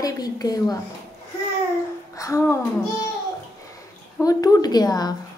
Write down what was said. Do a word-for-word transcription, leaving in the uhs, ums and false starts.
भीग गए हो आप। हाँ, वो टूट गया।